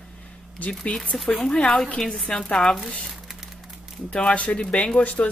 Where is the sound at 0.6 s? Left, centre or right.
Left.